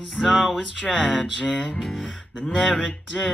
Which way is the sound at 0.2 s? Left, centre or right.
Centre.